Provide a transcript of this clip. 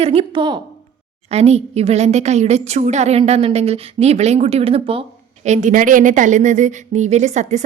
ഇറങ്ങിപ്പോ. അനി, ഇവളെന്റെ കൈയുടെ ചൂടറിയണ്ടെന്നുണ്ടെങ്കിൽ നീ ഇവളെയും കൂട്ടി ഇവിടുന്ന് പോ. എന്തിനാടി എന്നെ തല്ലുന്നത്? നീ വലിയ.